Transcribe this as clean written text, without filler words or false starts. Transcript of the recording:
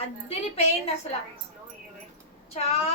అద్దరిపోయింది అసలు. చాలా.